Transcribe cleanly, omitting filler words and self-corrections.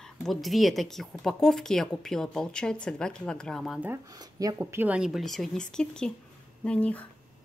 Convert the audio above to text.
Вот две таких упаковки я купила, получается 2 килограмма, да. Я купила, они были сегодня скидки на них.